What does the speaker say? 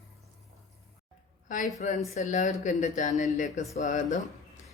Hi friends, എല്ലാവർക്കും എന്റെ ചാനലിലേക്ക് സ്വാഗതം.